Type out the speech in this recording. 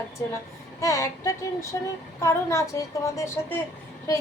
লাগছে না। হ্যাঁ, একটা টেনশনের কারণ আছে তোমাদের সাথে সেই।